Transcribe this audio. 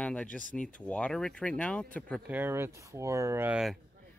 And I just need to water it right now to prepare it for